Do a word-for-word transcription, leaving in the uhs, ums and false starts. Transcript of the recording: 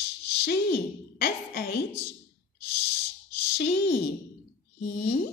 She, S H, sh, she, he.